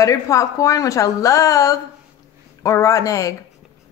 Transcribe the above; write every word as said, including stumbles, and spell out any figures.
Buttered popcorn, which I love, or rotten egg.